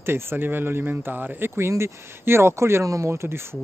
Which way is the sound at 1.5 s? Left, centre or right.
Right.